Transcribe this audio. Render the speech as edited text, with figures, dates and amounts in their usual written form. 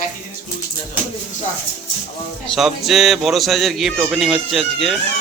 সবচেয়ে বড় সাইজের গিফট ওপেনিং হচ্ছে আজকে।